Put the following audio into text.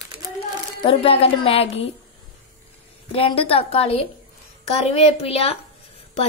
ഒരു packet Maggi, 2 തക്കാളി, കറിവേപ്പില.